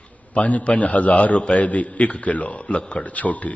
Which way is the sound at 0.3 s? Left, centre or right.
Left.